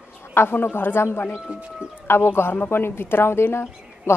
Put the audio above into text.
आफ्नो घर जाऊँ भने अब घरमा पनि भित्राउँदैन।